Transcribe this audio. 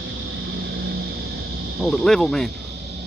Hold it level, man.